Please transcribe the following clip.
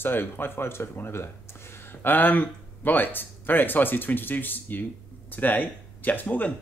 So high five to everyone over there. Right, very excited to introduce you today, Jess Morgan.